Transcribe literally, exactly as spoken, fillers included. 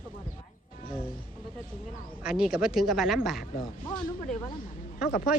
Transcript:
ก็บ่ได้ไป เออ มันบ่ทันถึงเวลา อันนี้ก็บ่ถึงกับว่าลำบากดอก บ่หนูบ่ได้ว่าลำบากนะ เฮาก็พอ